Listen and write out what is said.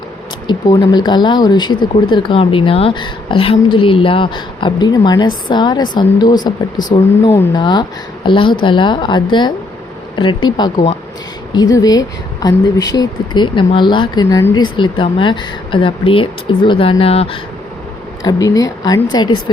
இப்போது நம்மளுக்கு அல்லாஹ் ஒரு விஷயத்தை கொடுத்துருக்கான் அப்படின்னா அல்ஹம்துலில்லா அப்படின்னு மனசார சந்தோஷப்பட்டு சொன்னோம்னா அல்லாஹு தாலா அதை ரெட்டிப்பாக்குவான். இதுவே அந்த விஷயத்துக்கு நம்ம அல்லாஹ்க்கு நன்றி செலுத்தாமல் அது அப்படியே இவ்வளோதானா அப்படின்னு அன்சாட்டிஸ்ஃபைட்.